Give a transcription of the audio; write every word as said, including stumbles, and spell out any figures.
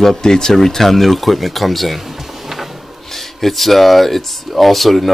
Updates every time new equipment comes in. It's uh, it's also to know.